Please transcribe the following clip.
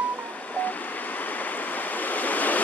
(no speech)